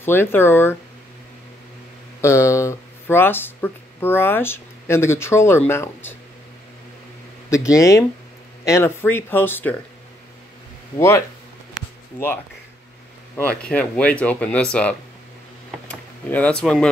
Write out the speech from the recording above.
Flamethrower, Frost Barrage, and the controller mount. The game, and a free poster. What luck. Oh, I can't wait to open this up. Yeah, that's what I'm going